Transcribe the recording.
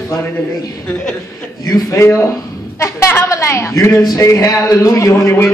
Funny to me. You fail. Have a laugh. You didn't say hallelujah on your way.